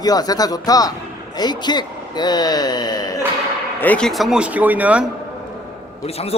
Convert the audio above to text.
기현 세타 좋다. A킥. 네. A킥 성공시키고 있는 우리 장소.